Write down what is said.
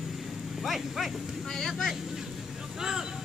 Woi, woi. Lihat, woi.